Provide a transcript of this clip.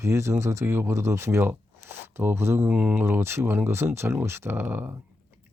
비정상적이고 버릇없으며 또 부적응으로 치부하는 것은 잘못이다.